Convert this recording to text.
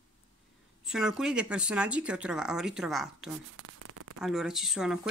Sono alcuni dei personaggi che ho ritrovato. Allora, ci sono.